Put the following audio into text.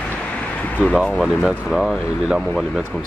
Tout là, on va les mettre là, et les lames, on va les mettre comme